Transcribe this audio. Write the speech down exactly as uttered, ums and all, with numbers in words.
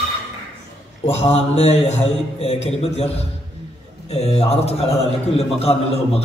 Waxaan leeyahay kelimad yar. Carabta waxaa dhahdaa likulli maqaamin lahu.